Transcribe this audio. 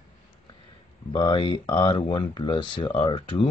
by R1 plus R2.